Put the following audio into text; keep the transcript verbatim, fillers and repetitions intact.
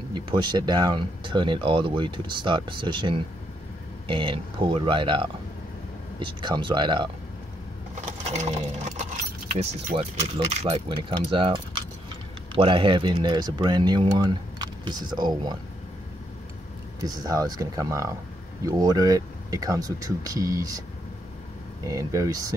You push it down, turn it all the way to the start position, and pull it right out. It comes right out. And this is what it looks like when it comes out. What I have in there is a brand new one. This is the old one. This is how it's gonna come out. You order it, it comes with two keys, and very simple.